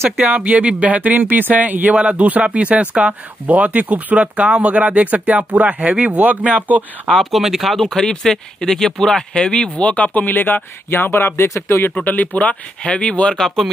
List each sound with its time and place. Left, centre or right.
0.2 s speech: right
1.9 s speech: right
7.1 s speech: centre
8.0 s speech: centre; by 10.6 s left
10.9 s speech: left
11.4 s speech: left
12.0 s speech: left